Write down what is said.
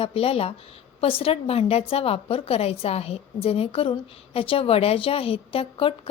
आपल्याला पसरट भांड्याचा वापर करायचा आहे, जेणेकरून याच्या वड्या ज्या आहेत त्या कट.